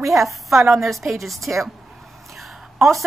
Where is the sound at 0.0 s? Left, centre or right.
Right.